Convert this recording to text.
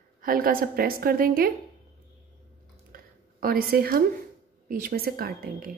हल्का सा प्रेस कर देंगे और इसे हम बीच में से काट देंगे।